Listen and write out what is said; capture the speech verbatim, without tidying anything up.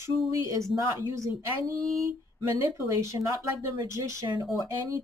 Truly is not using any manipulation, not like the Magician or any.